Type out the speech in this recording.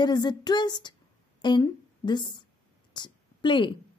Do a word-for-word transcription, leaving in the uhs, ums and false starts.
There is a twist in this play.